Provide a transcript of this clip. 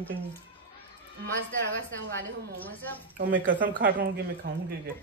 मस्त लगा संगवारी हो मोमोज सब। और मैं कसम खा रहा हूँ कि मैं खाऊंगी के।